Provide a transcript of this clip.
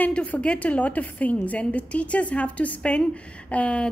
Tend to forget a lot of things, and the teachers have to spend